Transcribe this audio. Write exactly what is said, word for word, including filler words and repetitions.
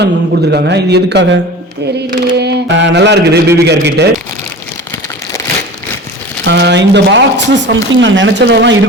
கொடுத்துருக்காங்க. இது எதுக்காக? தெரியலையே. ஆஹ் நல்லா இருக்குது பேபி கேர் கிட்டு. இந்த பாக்ஸ் சம்திங் நான் நினைச்சதா தான்.